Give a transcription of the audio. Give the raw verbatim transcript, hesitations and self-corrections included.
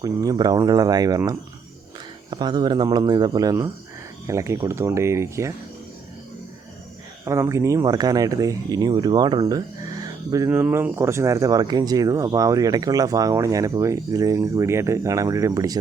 കുഞ്ഞ് ബ്രൗൺ കളറായി വരണം. അപ്പോൾ അതുവരെ നമ്മളൊന്ന് ഇതേപോലെ ഒന്ന് ഇളക്കി കൊടുത്തുകൊണ്ടേയിരിക്കുക. അപ്പോൾ നമുക്കിനിയും വറുക്കാനായിട്ട് ദേ ഇനിയും ഒരുപാടുണ്ട്. അപ്പോൾ ഇത് നമ്മൾ കുറച്ച് നേരത്തെ വറുക്കുകയും ചെയ്തു. അപ്പോൾ ആ ഒരു ഇടയ്ക്കുള്ള ഭാഗമാണ് ഞാനിപ്പോൾ ഇതിൽ നിങ്ങൾക്ക് വീഡിയോ ആയിട്ട് കാണാൻ വേണ്ടിയിട്ട് പിടിച്ചത്.